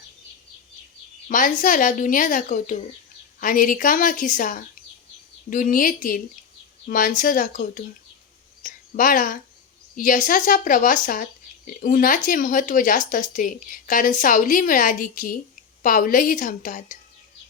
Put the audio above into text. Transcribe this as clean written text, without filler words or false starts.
माणसाला दुनिया दाखवतो आणि रिकामा खिसा दुनियेतील माणसं दाखवतो. बाळा, यशाच्या प्रवासात उन्हाचे महत्त्व जास्त असते, कारण सावली मिळाली की पावलंही थांबतात.